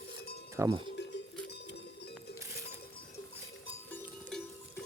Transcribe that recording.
Tamam.